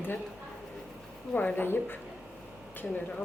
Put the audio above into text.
Yuvarlayıp kenara.